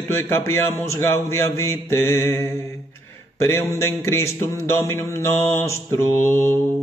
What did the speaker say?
Tue capiamus gaudia vitae, per eundem Christum Dominum nostrum.